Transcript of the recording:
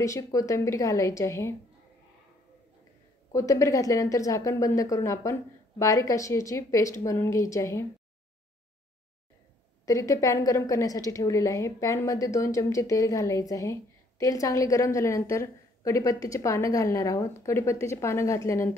थोडीशी कोथिंबीर घालायची आहे. कोथिंबीर घातल्यानंतर झाकण बंद करून आपण बारीक अशी याची पेस्ट बनवून घ्यायची आहे. तर इथे पॅन गरम करण्यासाठी ठेवलेलं आहे. पॅनमध्ये 2 चमचे तेल घालायचं आहे. तेल चांगले गरम झाल्यानंतर कढीपत्त्याचे पानं घालणार आहोत. कढीपत्त्याचे पानं घातल्यानंतर.